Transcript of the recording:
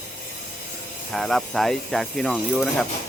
ถ้ารับสายจากพี่น้องอยู่นะครับ